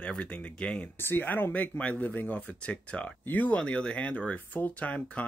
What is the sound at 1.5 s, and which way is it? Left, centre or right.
Speech, left.